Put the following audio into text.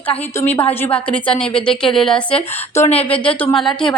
काही तुम्ही भाजी भाकरीचा नैवेद्य केलेला असेल तो नैवेद्य तुम्हाला ठेवायचा.